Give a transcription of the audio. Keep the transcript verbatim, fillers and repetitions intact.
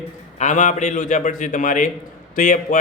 આમાં આપણે લોચા પડશે તમારે. તો એ.